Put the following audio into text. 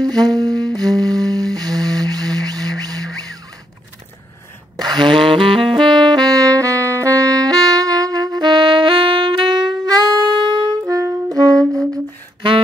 (no speech)